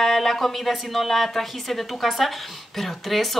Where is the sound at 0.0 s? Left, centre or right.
Centre.